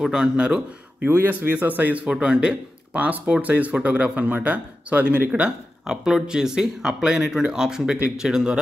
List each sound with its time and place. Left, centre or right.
0.1 s speech: centre
1.0 s a man's voice: right
5.3 s speech: centre